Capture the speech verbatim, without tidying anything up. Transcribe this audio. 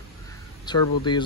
Turbo diesel.